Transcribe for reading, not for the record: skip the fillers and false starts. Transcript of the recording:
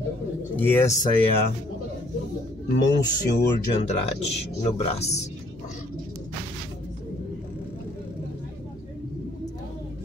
E essa é a Monsenhor de Andrade, no Brás.